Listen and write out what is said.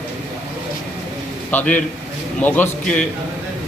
তাদের মগজকে।